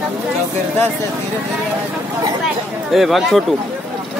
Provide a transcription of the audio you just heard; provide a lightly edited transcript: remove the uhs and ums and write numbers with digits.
चौगिरदा से धीरे धीरे। ए भाग छोटू।